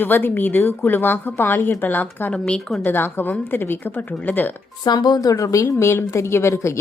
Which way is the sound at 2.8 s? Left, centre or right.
Left.